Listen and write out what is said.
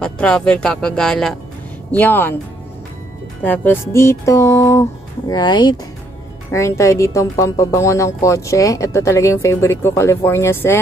Kaka-travel, kakagala. Yon. Tapos dito, right? Meron tayo ditong pampabango ng kotse. Ito talaga yung favorite ko, California Scent.